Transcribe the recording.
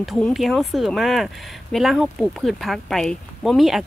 ถุงที่เฮาซื้อมา เวลาเฮาปลูกพืชผักไป บ่มีอา